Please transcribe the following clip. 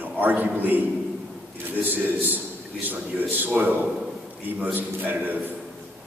Arguably, this is, at least on U.S. soil, the most competitive.